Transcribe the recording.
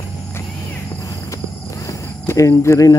Injury na.